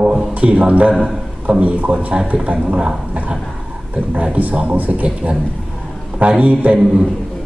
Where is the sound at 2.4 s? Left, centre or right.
Right.